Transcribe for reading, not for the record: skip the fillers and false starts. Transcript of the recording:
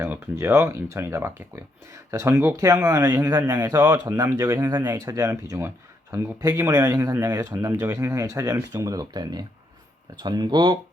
높은 지역 인천이다 맞겠고요. 자, 전국 태양광 에너지 생산량에서 전남 지역의 생산량이 차지하는 비중은 전국 폐기물 에너지 생산량에서 전남 지역의 생산량이 차지하는 비중보다 높다 했네요. 자, 전국